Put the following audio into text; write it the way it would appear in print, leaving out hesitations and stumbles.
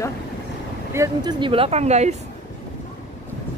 Lihat Encus di belakang guys.